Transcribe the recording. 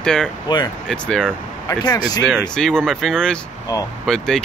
There. Where? It's there. I can't see. It's there. See where my finger is? Oh. But they